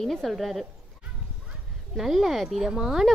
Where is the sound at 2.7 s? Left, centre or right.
Centre.